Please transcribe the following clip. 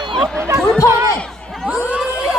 돌파의.